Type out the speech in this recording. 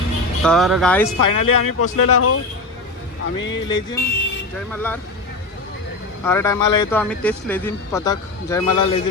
तर गाईस, फायनली आम्ही पोचलेलो आहो. आम्ही लेझिम जय मल्हार, हर टायमाला येतो आम्ही तेच लेझिम पथक, जय मल्हार लेझिम.